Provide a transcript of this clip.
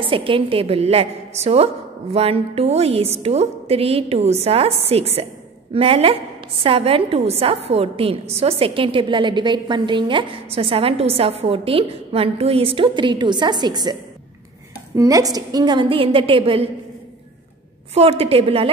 Second டேபிளில். So 1 2 is to 3 2s are 6, மேலே 7 2s are 14. So second டேபிளால் divide பண்ணுறீங்க. So 7 2s are 14, 1 2 is to 3 2s are 6. Next இங்கே வந்து எந்த table? Fourth டேபிளால்.